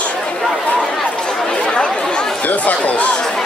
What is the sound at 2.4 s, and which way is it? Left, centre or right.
Speech, left.